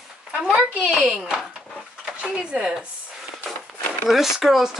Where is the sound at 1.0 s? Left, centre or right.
Centre.